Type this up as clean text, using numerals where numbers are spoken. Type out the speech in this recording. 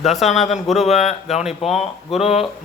தசாநாதன் குருவை கவனிப்போம். குரு